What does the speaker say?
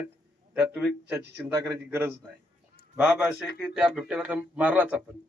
त्यात तुम्ही त्याची चिंता करायची गरज नाही. बाब अशी की त्या बिबट्याला तर मारलाच आपण.